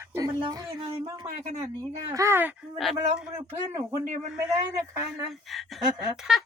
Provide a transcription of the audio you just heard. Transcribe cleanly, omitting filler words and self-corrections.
จะมาร้องเรียนอะไรมากมายขนาดนี้ค่ะ ค่ะ มันจะมาร้องเพื่อนหนูคนเดียวมันไม่ได้นะคะนะ